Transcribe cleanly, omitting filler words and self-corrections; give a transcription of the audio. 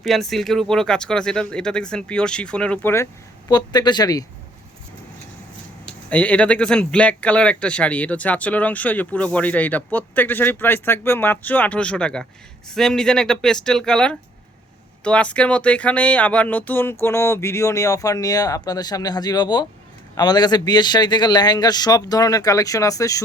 পিয়ান সিল্কের উপরেও কাজ করা আছে। এটা এটা দেখতেছেন পিওর শিফনের উপরে প্রত্যেকটা শাড়ি। এটা দেখতেছেন ব্ল্যাক কালার একটা শাড়ি, এটা হচ্ছে আঁচলের অংশ, এই যে পুরো বডিটা। এটা প্রত্যেকটা শাড়ি প্রাইস থাকবে মাত্র 1800 টাকা। সেম ডিজাইন একটা পেস্টেল কালার। তো আজকের মতো এখানেই, আবার নতুন কোনো ভিডিও নিয়ে, অফার নিয়ে আপনাদের সামনে হাজির হব। আমাদের কাছে বিয়ের শাড়ি থেকে লেহেঙ্গার সব ধরনের কালেকশন আছে।